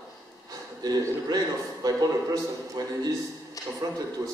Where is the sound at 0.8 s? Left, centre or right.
Right.